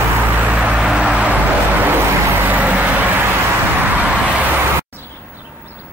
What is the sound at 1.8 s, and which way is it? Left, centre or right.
Vehicle, right.